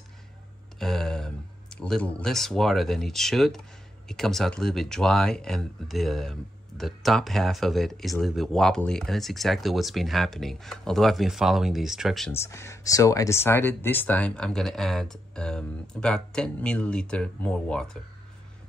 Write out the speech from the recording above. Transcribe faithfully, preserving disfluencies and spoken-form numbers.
um, little less water than it should, it comes out a little bit dry, and the, the top half of it is a little bit wobbly, and it's exactly what's been happening, although I've been following the instructions. So I decided this time I'm gonna add um, about ten milliliter more water.